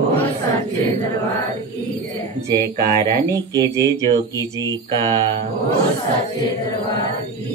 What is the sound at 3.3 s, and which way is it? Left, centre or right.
Mantra, centre.